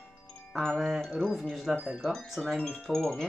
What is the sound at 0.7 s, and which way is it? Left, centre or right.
Speech, centre.